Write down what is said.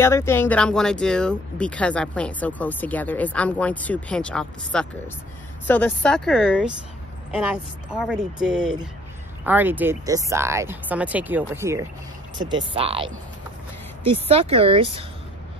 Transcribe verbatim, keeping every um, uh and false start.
The other thing that I'm gonna do, because I plant so close together, is I'm going to pinch off the suckers. So the suckers, and I already did, I already did this side. So I'm gonna take you over here to this side. The suckers